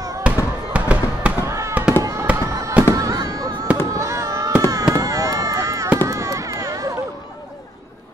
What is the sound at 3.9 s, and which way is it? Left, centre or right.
Fireworks, right.